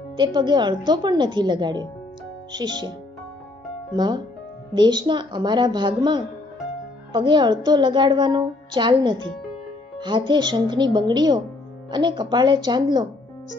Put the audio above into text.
તે પગે અળતો પણ નથી લગાડ્યો. શિષ્ય: માં, દેશના અમારા ભાગમાં પગે અળતો લગાડવાનો ચાલ નથી. હાથે શંખની બંગડીઓ અને કપાળે ચાંદલો.